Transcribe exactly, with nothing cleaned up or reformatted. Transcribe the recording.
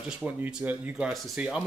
I just want you to, you guys to see. I'm